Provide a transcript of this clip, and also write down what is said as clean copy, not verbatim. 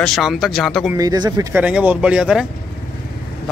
शाम तक जहाँ तक उम्मीद है से फिट करेंगे बहुत बढ़िया तरह।